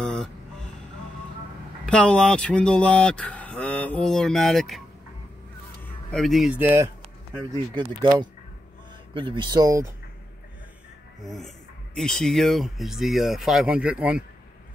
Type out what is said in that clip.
Power locks, window lock, all automatic. Everything is there. Everything's good to go. Good to be sold. ECU is the 500 one.